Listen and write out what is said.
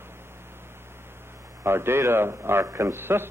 Our data are consistent.